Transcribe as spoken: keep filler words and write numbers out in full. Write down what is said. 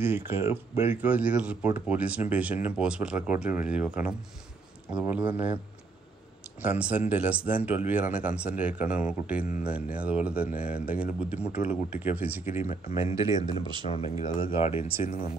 Medico legal report പോലീസിനും പേഷ്യൻറ്റിനും hospital റെക്കോർഡിലും എഴുതി വെക്കണം. അതുപോലെ തന്നെ consent less than twelve year ആണ് കൺസെൻറ്റ് എടുക്കണം കുട്ടിയിൽ നിന്ന് തന്നെ. അതുപോലെ തന്നെ എന്തെങ്കിലും ബുദ്ധിമുട്ടുകൾ കുട്ടിക്ക് ഫിസിക്കലി മെൻ്റലി എന്തെങ്കിലും പ്രശ്നമുണ്ടെങ്കിൽ അത് ഗാർഡിയൻസിൽ നിന്ന് നമുക്ക്.